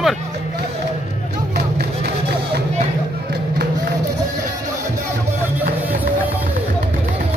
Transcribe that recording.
Umar.